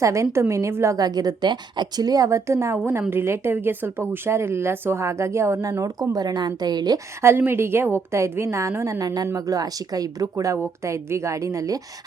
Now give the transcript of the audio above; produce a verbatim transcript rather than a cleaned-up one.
Seventh mini vlog ಆಗಿರುತ್ತೆ. Actually ಅವತ್ತು ನಾವು ನಮ್ಮ ರಿಲೇಟಿವ್ಗೆ ಸ್ವಲ್ಪ ಹುಷಾರಿರಲಿಲ್ಲ, ಸೊ ಹಾಗಾಗಿ ಅವ್ರನ್ನ ನೋಡ್ಕೊಂಬರೋಣ ಅಂತ ಹೇಳಿ ಹಲ್ಮಿಡಿಗೆ ಹೋಗ್ತಾ ಇದ್ವಿ. ನಾನು, ನನ್ನ ಅಣ್ಣನ ಮಗಳು ಆಶಿಕಾ ಇಬ್ಬರು ಕೂಡ ಹೋಗ್ತಾ ಇದ್ವಿ ಗಾಡಿನಲ್ಲಿ.